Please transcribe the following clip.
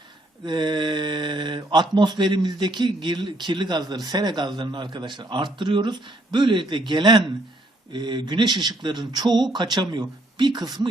Atmosferimizdeki kirli gazları, sera gazlarını arkadaşlar arttırıyoruz. Böylelikle gelen güneş ışıklarının çoğu kaçamıyor. Bir kısmı